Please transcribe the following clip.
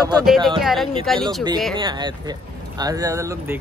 तो दे दे के अर्घ निकल ही चुके हैं। आए थे आज ज्यादा लोग।